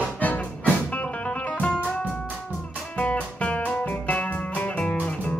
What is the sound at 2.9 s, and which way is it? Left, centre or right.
Music, left.